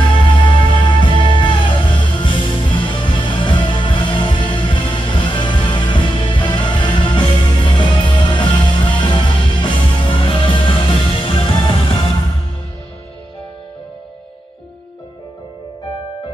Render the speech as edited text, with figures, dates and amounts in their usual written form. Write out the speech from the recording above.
(no speech)